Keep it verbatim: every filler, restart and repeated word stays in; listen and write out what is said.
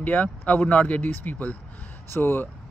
India, I would not get these people. So.